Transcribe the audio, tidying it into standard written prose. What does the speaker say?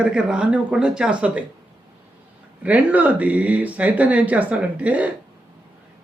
దగ్గరికి రానివ్వకుండా చేస్తుంది. రెండోది, సైతాన్ ఏం చేస్తాడంటే